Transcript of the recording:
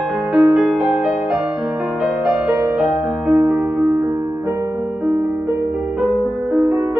(no speech)